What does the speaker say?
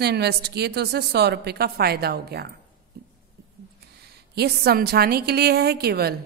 Invest किए तो उसे 100 रुपये का फायदा हो गया। ये समझाने के लिए है केवल।